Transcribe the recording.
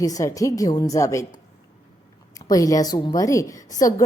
साठी घेऊन जावेत. पहिल्या सोमवारी सगळं.